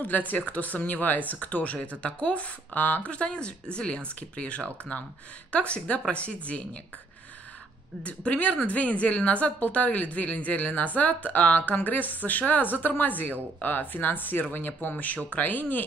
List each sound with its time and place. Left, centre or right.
0.0 s speech: left
2.7 s speech: left
3.1 s speech: left
8.0 s speech: left